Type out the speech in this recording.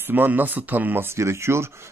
Müslüman nasıl tanınması gerekiyor?